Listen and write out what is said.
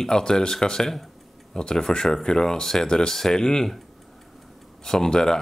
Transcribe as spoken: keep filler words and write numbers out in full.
At dere skal se. At dere forsøker å se dere selv som dere.